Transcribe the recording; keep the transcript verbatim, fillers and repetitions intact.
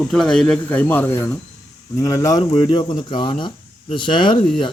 കുട്ടികളെ കയ്യിലേക്ക് കൈമാറുകയാണ്. നിങ്ങളെല്ലാവരും വീഡിയോ ഒക്കെ ഒന്ന് കാണുക, ഇത് ഷെയർ ചെയ്യുക.